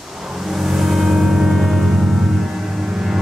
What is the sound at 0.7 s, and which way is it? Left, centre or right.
Music, centre.